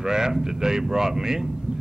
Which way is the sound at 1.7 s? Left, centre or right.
Right.